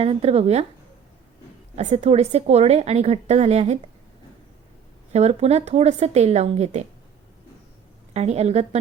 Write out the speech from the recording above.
त्यानंतर बघूया, असे थोडेसे कोरडे आणि घट्ट झाले आहेत. ह्यावर पुन्हा थोडंसं तेल लावून घेते आणि अलगदपणे.